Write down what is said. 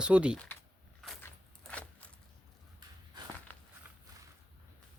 மசூதி.